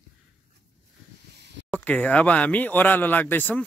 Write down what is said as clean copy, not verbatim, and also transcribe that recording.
Okay, अब हामी ओह्रालो लाग्दैछौँ।